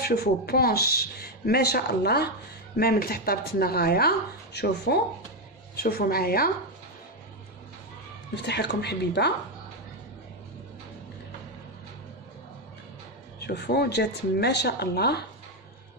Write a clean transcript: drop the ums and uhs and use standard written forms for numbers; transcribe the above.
شوفوا éponge ما شاء الله، ما من تحت طابت لنا غاية. شوفوا معايا، نفتح لكم حبيبه. شوفوا جات ما شاء الله.